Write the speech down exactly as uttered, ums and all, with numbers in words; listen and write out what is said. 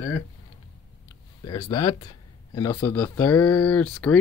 There. There's that. And also the third screen.